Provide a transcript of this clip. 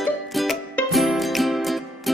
(no speech)